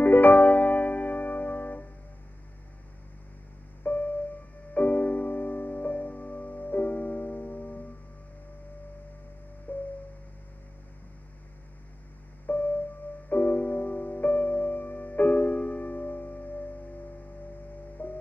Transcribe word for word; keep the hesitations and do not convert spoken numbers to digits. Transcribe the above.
(no speech)